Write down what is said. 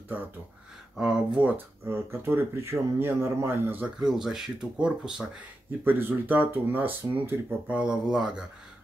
Вот, который причем ненормально закрыл защиту корпуса, и по результату у нас внутрь попала влага.